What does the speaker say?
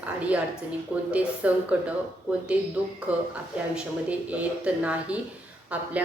अडीअडचणी, कोणते संकट, कोणते दुःख आपल्या आयुष्यामध्ये येत नाही. आपल्या.